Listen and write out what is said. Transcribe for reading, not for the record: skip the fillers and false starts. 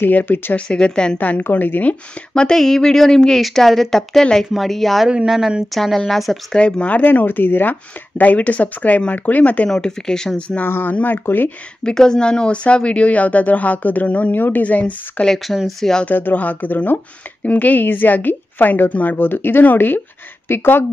Clear picture ಸಿಗುತ್ತೆ ಅಂತ ಅಂದ್ಕೊಂಡಿದ್ದೀನಿ. ಮತ್ತು ಈ ವಿಡಿಯೋ ನಿಮಗೆ ಇಷ್ಟ ಆದರೆ ತಪ್ಪದೆ ಲೈಕ್ ಮಾಡಿ. ಯಾರು ಇನ್ನೂ ನನ್ನ ಚಾನಲ್ನ ಸಬ್ಸ್ಕ್ರೈಬ್ ಮಾಡದೆ ನೋಡ್ತಿದ್ದೀರಾ, ದಯವಿಟ್ಟು ಸಬ್ಸ್ಕ್ರೈಬ್ ಮಾಡ್ಕೊಳ್ಳಿ ಮತ್ತು ನೋಟಿಫಿಕೇಷನ್ಸ್ನ ಆನ್ ಮಾಡ್ಕೊಳ್ಳಿ. Because ನಾನು ಹೊಸ ವಿಡಿಯೋ ಯಾವುದಾದ್ರೂ ಹಾಕಿದ್ರು, new designs collections ಯಾವುದಾದ್ರೂ ಹಾಕಿದ್ರು ನಿಮಗೆ ಈಸಿಯಾಗಿ ಫೈಂಡ್ ಔಟ್ ಮಾಡ್ಬೋದು. ಇದು ನೋಡಿ ಪಿಕಾಕ್.